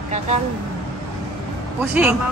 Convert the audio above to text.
Kakang. Pusing.